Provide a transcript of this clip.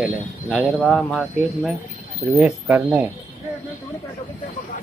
Nazarbagh market में प्रवेश करने।